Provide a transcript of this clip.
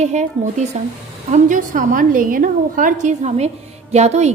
है मोती संग। हम जो सामान लेंगे ना वो हर चीज़ हमें या तो।